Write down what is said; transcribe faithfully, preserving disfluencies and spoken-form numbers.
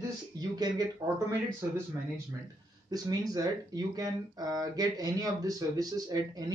This you can get automated service management. This means that you can uh, get any of the services at any